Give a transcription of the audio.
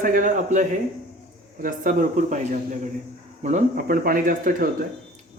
सगळं आपलं हे रस्सा भरपूर पाहिजे आपल्याकडे, म्हणून आपण पाणी जास्त ठेवतोय.